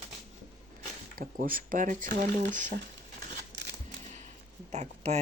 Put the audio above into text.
Також перець Валюша. Так,